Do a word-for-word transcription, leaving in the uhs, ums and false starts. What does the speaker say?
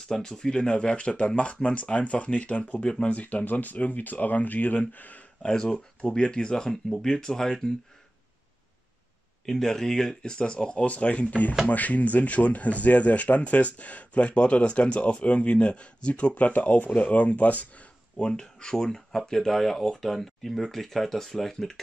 Dann zu viel in der Werkstatt, dann macht man es einfach nicht, dann probiert man sich dann sonst irgendwie zu arrangieren. Also probiert die Sachen mobil zu halten. In der Regel ist das auch ausreichend. Die Maschinen sind schon sehr, sehr standfest. Vielleicht baut ihr das Ganze auf irgendwie eine Siebdruckplatte auf oder irgendwas. Und schon habt ihr da ja auch dann die Möglichkeit, das vielleicht mit